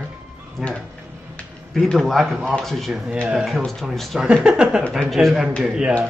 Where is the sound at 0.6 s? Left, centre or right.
Centre.